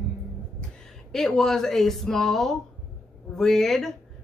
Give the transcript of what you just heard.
It was a small red